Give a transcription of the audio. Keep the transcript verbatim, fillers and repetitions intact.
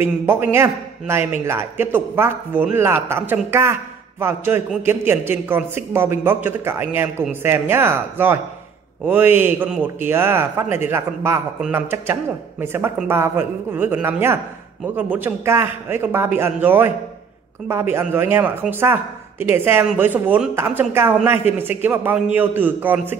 Bình Box anh em. Này mình lại tiếp tục vác vốn là tám trăm k vào chơi cũng kiếm tiền trên con Xích Bo Binh Box cho tất cả anh em cùng xem nhá. Rồi. Ôi con một kìa, phát này thì ra con ba hoặc con năm chắc chắn rồi. Mình sẽ bắt con ba với, với con năm nhá. Mỗi con bốn trăm k. Ấy con ba bị ẩn rồi. Con ba bị ẩn rồi anh em ạ, không sao. Thì để xem với số vốn tám trăm k hôm nay thì mình sẽ kiếm được bao nhiêu từ con Xích.